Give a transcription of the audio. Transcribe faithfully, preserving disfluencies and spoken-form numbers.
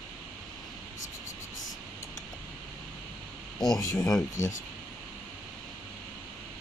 Oj, oj, oj, vilken gäsp.